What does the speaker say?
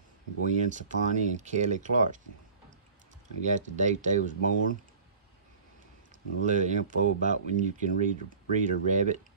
Gwen Stefani and Kelly Clarkson. I got the date they was born. A little info about when you can read a rabbit.